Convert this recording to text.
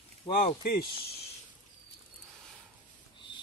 Wow, fish.